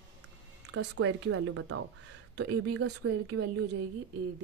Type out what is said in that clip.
का स्क्वायर की वैल्यू बताओ। तो AB का स्क्वायर की वैल्यू हो जाएगी AD।